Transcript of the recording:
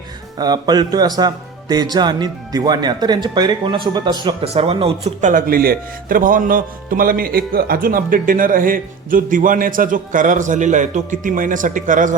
पळतोय असा तेजा आणि दिवाण्या. तर यांचे पैरे कोणासोबत असू शकतात, सर्वांना उत्सुकता लागलेली आहे. तर भावांनो, तुम्हाला मी एक अजून अपडेट देणार आहे. जो दिवाण्याचा जो करार झालेला आहे, तो किती महिन्यासाठी करार.